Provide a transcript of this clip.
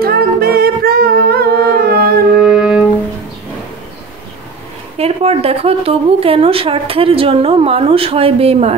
থাকবে প্রাণ। এরপর দেখো, তবু কেন স্বার্থের জন্য মানুষ হয় বেঈমান।